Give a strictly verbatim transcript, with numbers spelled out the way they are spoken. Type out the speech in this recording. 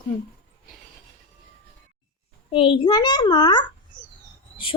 এইখানে মা।